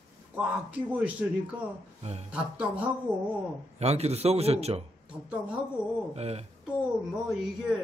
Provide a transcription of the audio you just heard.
꽉 끼고 있으니까 네. 답답하고. 양귀도 써보셨죠? 답답하고 네. 또 뭐 이게.